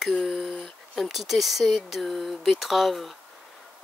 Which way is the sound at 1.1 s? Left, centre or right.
Centre.